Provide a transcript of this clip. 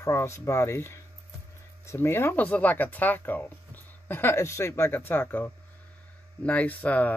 Crossbody. To me, it almost looks like a taco. It's shaped like a taco. Nice.